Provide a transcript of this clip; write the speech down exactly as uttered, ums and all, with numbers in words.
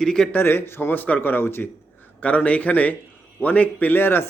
ক্রিকেটটারে সংস্কার করা উচিত, কারণ এইখানে অনেক প্লেয়ার আছে।